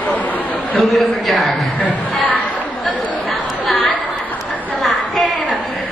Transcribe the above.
ต้องเลือกสักอย่าง ค่ะก็คือสาวหวานฉลาดเท่แบบนี้.